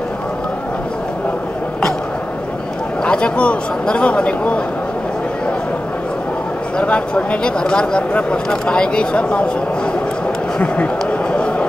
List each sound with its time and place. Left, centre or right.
3.1 s speech: centre
6.8 s speech: centre
10.6 s speech: centre